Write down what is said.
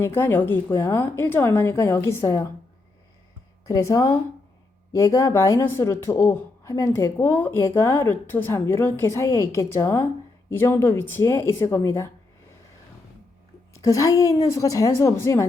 니까 여기 있고요. 1점 얼마니까 여기 있어요. 그래서 얘가 마이너스 루트 5 하면 되고 얘가 루트 3 이렇게 사이에 있겠죠. 이 정도 위치에 있을 겁니다. 그 사이에 있는 수가 자연수가 무수히 많.